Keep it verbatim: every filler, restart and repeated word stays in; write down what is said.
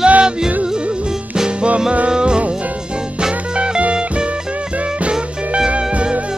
Love you for my own.